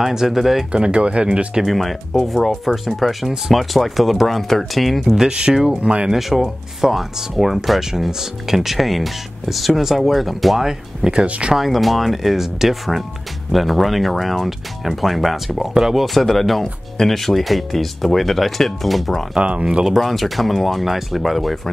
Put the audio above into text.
9s in today. Gonna go ahead and just give you my overall first impressions. Much like the LeBron 13, this shoe, my initial thoughts or impressions can change as soon as I wear them. Why? Because trying them on is different than running around and playing basketball. But I will say that I don't initially hate these the way that I did the LeBron. The LeBrons are coming along nicely, by the way, for